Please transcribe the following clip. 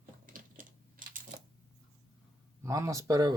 Маннас.